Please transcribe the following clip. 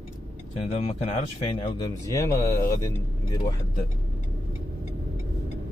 أنا دابا ما كنعرفش فين نعاودها مزيان، غادي ندير واحد.